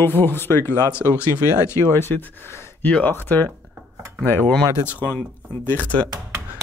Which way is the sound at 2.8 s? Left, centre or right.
Left.